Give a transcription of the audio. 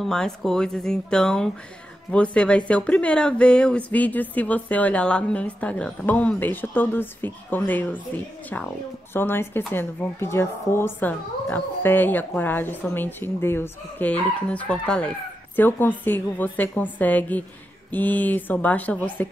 Mais coisas, então você vai ser o primeiro a ver os vídeos se você olhar lá no meu Instagram, tá bom? Um beijo a todos, fique com Deus e tchau. Só não esquecendo, vamos pedir a força, a fé e a coragem somente em Deus, porque é Ele que nos fortalece. Se eu consigo, você consegue e só basta você.